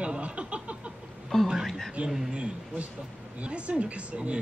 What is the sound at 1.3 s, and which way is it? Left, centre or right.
Speech, centre.